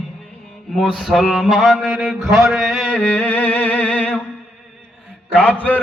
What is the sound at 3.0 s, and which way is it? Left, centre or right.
Music, left.